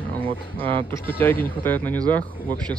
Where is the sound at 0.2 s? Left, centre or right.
Right.